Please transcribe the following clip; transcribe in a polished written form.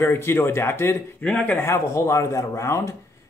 Very keto adapted, you're not going to have a whole lot of that around.